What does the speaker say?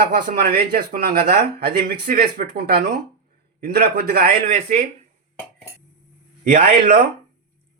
కోసం మనం ఏం చేసుకున్నాం కదా, అది మిక్సీ వేసి పెట్టుకుంటాను. ఇందులో కొద్దిగా ఆయిల్ వేసి ఈ ఆయిల్లో.